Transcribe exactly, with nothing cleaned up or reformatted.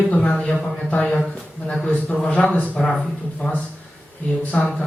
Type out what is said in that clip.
До мене, я пам'ятаю, як мене колись проважали з парафії тут вас, і Оксанка.